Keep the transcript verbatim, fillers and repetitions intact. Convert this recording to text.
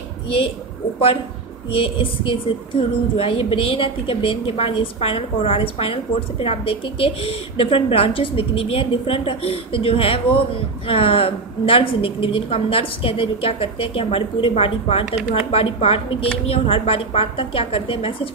ये ऊपर ये इसके थ्रू जो है ये ब्रेन है, ठीक है। ब्रेन के बाद ये स्पाइनल कॉर्ड आ रहा है। स्पाइनल कॉर्ड से फिर आप देखें कि डिफरेंट ब्रांचेस निकली हुई हैं, डिफरेंट जो है वो नर्व्स निकली हुई, जिनको हम नर्व्स कहते हैं, जो क्या करते हैं कि हमारे पूरे बॉडी पार्ट तक, जो हर बॉडी पार्ट में गई हुई है और हर बॉडी पार्ट तक क्या करते हैं, मैसेज।